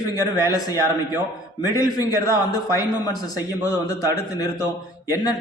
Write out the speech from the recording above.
ஃபிங்கரும் வேலை செய்ய ஆரம்பிக்கும். மிடில் ஃபிங்கர் தான் வந்து ஃபைன் மூமெண்ட்ஸை செய்யும் போது வந்து தடுத்து நிறுத்தும். என்ன?